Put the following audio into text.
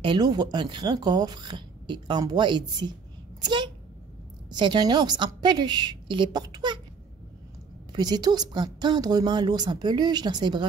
Elle ouvre un grand coffre en bois et dit: Tiens, c'est un ours en peluche, il est pour toi. Petit ours prend tendrement l'ours en peluche dans ses bras.